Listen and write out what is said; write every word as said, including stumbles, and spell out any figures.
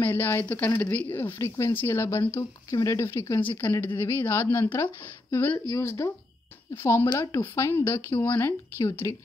ಮೇಲೆ ಆಯಿತು, ಕಂಡಿಡಿದ್ವಿ, ಫ್ರೀಕ್ವೆನ್ಸಿ ಎಲ್ಲ ಬಂತು, ಕ್ಯುಮುಲೇಟಿವ್ ಫ್ರೀಕ್ವೆನ್ಸಿ ಕಂಡುಹಿಡಿದಿದ್ದೀವಿ. ಇದಾದ ನಂತರ we will use the formula to find the Q one and Q three.